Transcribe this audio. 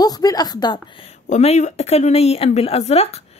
بالأخضر، وما يؤكل نيئا بالأزرق.